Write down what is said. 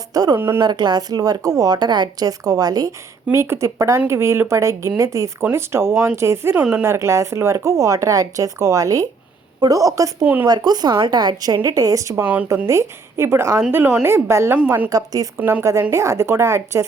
2.5 గ్లాసుల వరకు water add చేసుకోవాలి. మీకు తిప్పడానికి వీలు పడే గిన్నె తీసుకొని స్టవ్ ఆన్ చేసి 2.5 గ్లాసుల వరకు వాటర్ యాడ్ చేసుకోవాలి. ఇప్పుడు ఒక స్పూన్ వరకు సాల్ట్ యాడ్ చేయండి, టేస్ట్ బాగుంటుంది. ఇప్పుడు అందులోనే బెల్లం 1 కప్ తీసుకున్నాం కదండి, అది కూడా యాడ్.